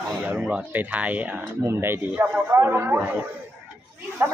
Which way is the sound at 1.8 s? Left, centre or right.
Right.